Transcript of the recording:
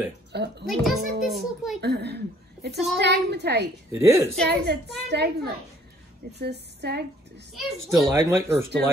Like, doesn't this look like... It's a stalagmite. It is. Stalagmite. It's a Stalagmite or stalagmite.